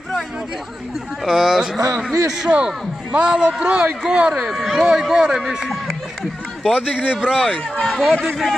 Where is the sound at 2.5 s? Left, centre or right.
Right.